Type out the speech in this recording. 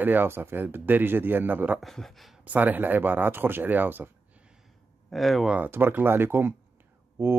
عليها وصافي، بالدارجة ديالنا بصريح العبارة تخرج عليها وصافي. ايوا تبارك الله عليكم.